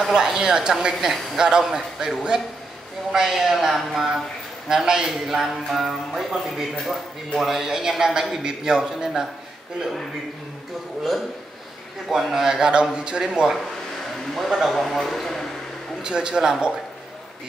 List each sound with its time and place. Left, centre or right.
0.1 s a man's voice: centre
12.1 s a man's voice: centre
13.2 s a man's voice: centre
16.0 s a man's voice: centre